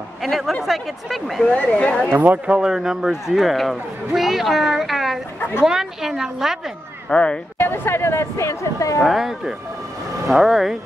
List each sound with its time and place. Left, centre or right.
0.2 s speech: centre
1.4 s speech: centre
2.0 s a woman's voice: right; by 6.6 s centre
7.1 s speech: centre
7.5 s speech: left
9.0 s speech: centre
10.3 s speech: centre